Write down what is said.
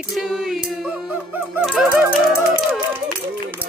To you.